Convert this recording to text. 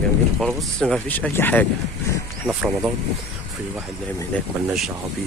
جميل خالص. بص ما فيش اي حاجة، إحنا في رمضان، في واحد نايم هناك ملناش دعوه بيه.